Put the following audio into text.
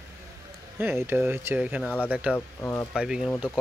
হ্যাঁ, এটা হচ্ছে এখানে আলাদা একটা পাইপিংয়ের মতো।